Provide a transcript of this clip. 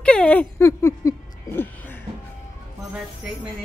Okay. Well, that statement.